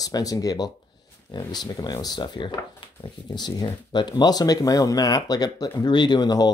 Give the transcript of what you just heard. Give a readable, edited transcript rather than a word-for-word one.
Spenson cable. And I'm just making my own stuff here, like you can see here. But I'm also making my own map. Like I'm redoing the whole